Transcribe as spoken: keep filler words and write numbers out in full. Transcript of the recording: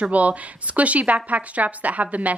Squishy backpack straps that have the mesh.